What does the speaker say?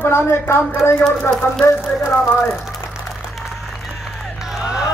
बनाने का काम करेंगे और उनका संदेश लेकर हम आए।